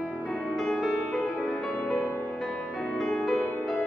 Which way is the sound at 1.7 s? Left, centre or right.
Left.